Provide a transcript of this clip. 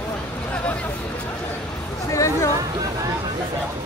Silencio.